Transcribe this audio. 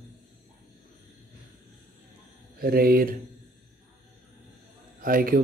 Rare, iQube.